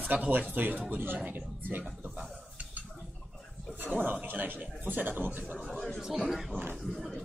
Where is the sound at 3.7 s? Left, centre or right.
Right.